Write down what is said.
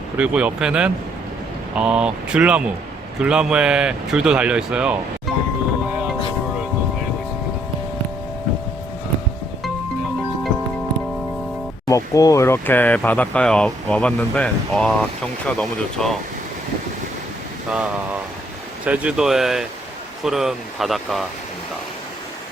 그리고 옆에는 귤나무에 귤도 달려 있어요. 해안 도로를 또 달리고 있습니다. 먹고 이렇게 바닷가에 와봤는데 와, 경치가 너무 좋죠. 자, 제주도의 푸른 바닷가입니다.